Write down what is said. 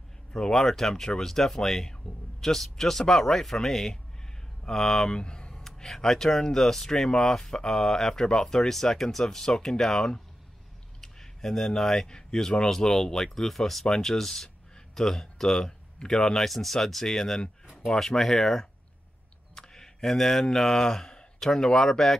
For the water temperature was definitely just about right for me. I turned the stream off after about 30 seconds of soaking down, and then I used one of those little like loofah sponges to get all nice and sudsy, and then wash my hair, and then turn the water back.